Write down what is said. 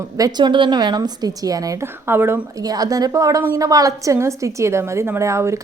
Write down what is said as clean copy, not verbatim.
വെച്ചുകൊണ്ട് തന്നെ വേണം സ്റ്റിച്ച് ചെയ്യാനായിട്ട്. അവിടെ അന്നേരം അവിടെ ഇങ്ങനെ വളച്ചങ്ങ് സ്റ്റിച്ച് ചെയ്താൽ മതി. നമ്മുടെ ആ ഒരു